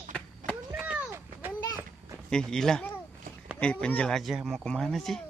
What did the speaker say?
Ila. Penjelajah mau kemana sih?